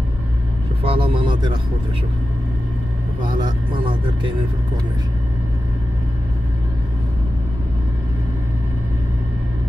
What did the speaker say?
شوفوا على مناظر اخوتي، شوفوا على مناظر كاينين في الكورنيش.